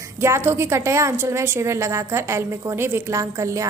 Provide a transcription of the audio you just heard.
ज्ञात हो कि कटया अंचल में शिविर लगाकर एल्मिको ने विकलांग कल्याण